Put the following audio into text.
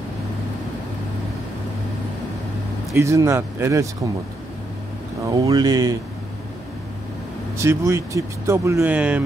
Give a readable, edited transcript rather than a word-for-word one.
Is not LLC converter. Only GVT PWM.